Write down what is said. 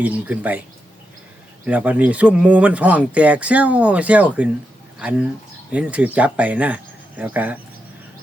นขึ้นไป แล้วบัดนี้ซุ่มหมู่มันท้องแตกแซวแซวขึ้น อันเห็นถือจับไปนะแล้วก็